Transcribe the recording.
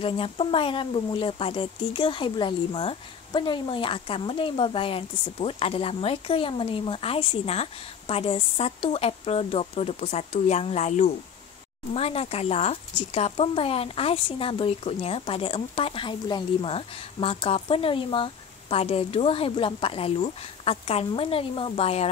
Sekiranya pembayaran bermula pada 3 hari bulan 5, penerima yang akan menerima bayaran tersebut adalah mereka yang menerima i-Sinar pada 1 April 2021 yang lalu. Manakala jika pembayaran i-Sinar berikutnya pada 4 hari bulan 5, maka penerima pada 2 hari bulan 4 lalu akan menerima bayaran.